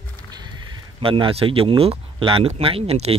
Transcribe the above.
Mình sử dụng nước là nước máy nha anh chị.